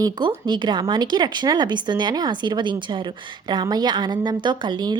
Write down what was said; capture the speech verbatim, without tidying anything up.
నీకు, నీ గ్రామానికి రక్షణ లభిస్తుంది అని ఆశీర్వదించారు. రామయ్య ఆనందంతో కన్నీళ్లు.